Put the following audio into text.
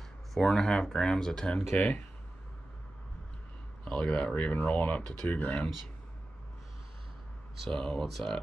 4.5 grams of 10K. Oh, look at that, we're even rolling up to 2 grams. So what's that?